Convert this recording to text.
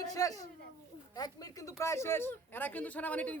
শেষ, 1 মিনিট কিন্তু প্রায় শেষ। এরা কিন্তু সেনাবাহিনী।